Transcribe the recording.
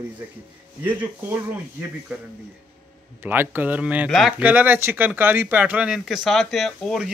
की ये जो खोल रहा हूँ ये भी करंडी है, ब्लैक कलर में, ब्लैक कलर है, चिकनकारी पैटर्न इनके साथ है। और।